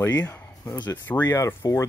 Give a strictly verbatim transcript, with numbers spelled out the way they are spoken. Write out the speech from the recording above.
What was it, three out of four?